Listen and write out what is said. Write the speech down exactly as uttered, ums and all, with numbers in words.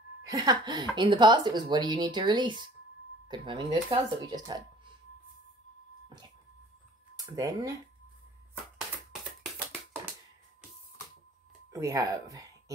In the past, it was what do you need to release? Confirming those cards that we just had. Okay. Then we have